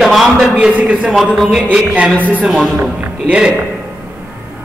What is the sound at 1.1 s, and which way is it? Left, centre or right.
Speech, centre.